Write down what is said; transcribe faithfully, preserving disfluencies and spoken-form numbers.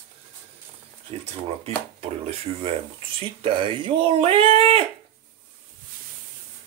Sitruunapippuri oli syvä, mutta sitä ei ole!